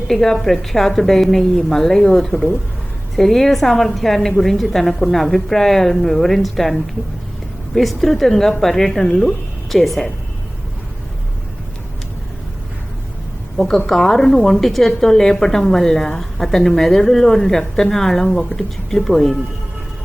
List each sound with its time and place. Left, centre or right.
0.1 s a woman's voice: centre
13.6 s a woman's voice: centre